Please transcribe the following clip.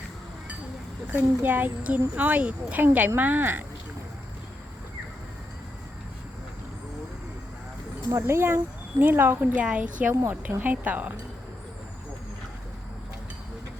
คุณยายกินอ้อยแท่งใหญ่มาก หมดหรือยัง นี่รอคุณยายเคี้ยวหมดถึงให้ต่อ